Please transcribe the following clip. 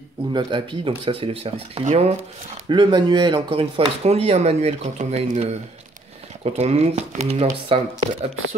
ou not happy, donc ça c'est le service client. Le manuel, encore une fois, est-ce qu'on lit un manuel quand on ouvre une enceinte?